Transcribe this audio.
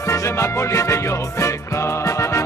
שמע קולי ביום אקרא.